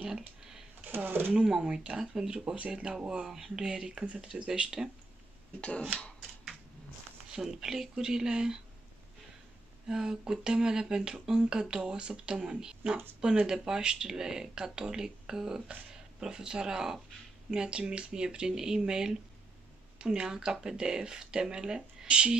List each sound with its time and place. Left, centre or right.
0.9 s speech: right
1.3 s speech: right
7.2 s speech: centre
9.8 s speech: centre